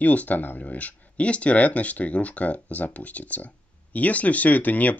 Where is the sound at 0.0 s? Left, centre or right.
Left.